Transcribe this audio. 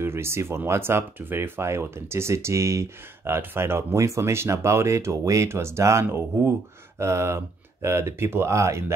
Receive on WhatsApp to verify authenticity, to find out more information about it, or where it was done, or who the people are in.